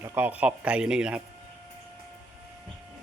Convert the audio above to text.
แล้วก็ครอบไกนี่นะครับ